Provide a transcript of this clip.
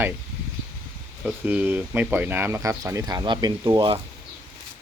ก็คือไม่ปล่อยน้ำนะครับ สันนิษฐานว่าเป็นตัว